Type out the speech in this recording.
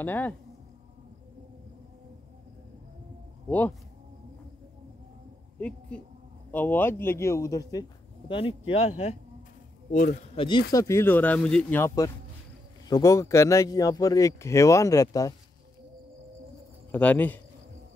है वो एक आवाज़ लगी है उधर से, पता नहीं क्या है, और अजीब सा फील हो रहा है मुझे यहाँ पर। लोगों का कहना है कि यहाँ पर एक हैवान रहता है, पता नहीं।